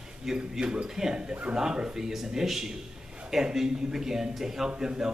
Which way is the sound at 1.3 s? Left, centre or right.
Right.